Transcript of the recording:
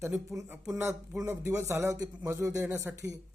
त्यांनी पुन्हा पूर्ण दिवस झाल्यावरती मजूर देण्यासाठी.